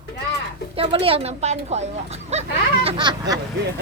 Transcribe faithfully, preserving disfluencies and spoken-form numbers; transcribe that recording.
จ้า เจ้ามาเรียกน้ำปั้นข่อยวะ